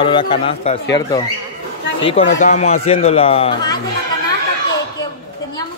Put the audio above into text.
La canasta, ¿cierto? Sí, cuando estábamos haciendo la... Ajá, de la canasta que teníamos.